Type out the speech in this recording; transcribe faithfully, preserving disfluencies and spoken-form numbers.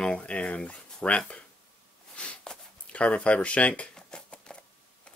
And wrap. Carbon fiber shank.